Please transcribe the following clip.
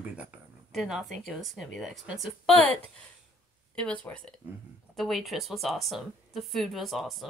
Be that bad. Did not think it was going to be that expensive, but it was worth it. The waitress was awesome. The food was awesome.